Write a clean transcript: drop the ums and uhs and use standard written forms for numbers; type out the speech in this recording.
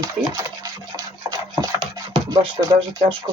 Бачите, навіть тяжко.